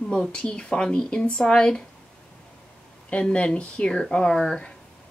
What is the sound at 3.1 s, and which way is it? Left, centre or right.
Speech, left.